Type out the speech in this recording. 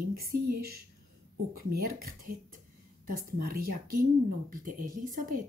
War und gemerkt hat, dass die Maria ging noch bei der Elisabeth.